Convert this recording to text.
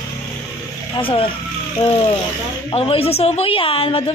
Kaso, oh. Huwag mo isusubo yan. Madumi.